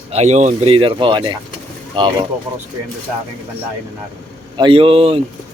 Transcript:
Ayun, breeder po, ano eh. Opo. Iko-cross ko yan doon sa aking ibang lahi na naroon. Ayun.